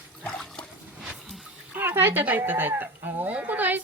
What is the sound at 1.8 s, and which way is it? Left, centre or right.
Speech, right.